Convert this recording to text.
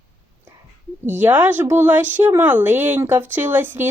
Я ж була ще маленька, вчилась.